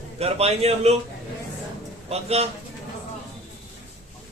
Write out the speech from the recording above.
कर पाएंगे हम लोग पक्का?